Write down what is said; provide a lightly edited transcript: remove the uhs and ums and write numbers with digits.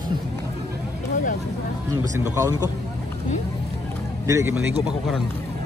Basin kaon ko. Dili kay maligo pa ko karon.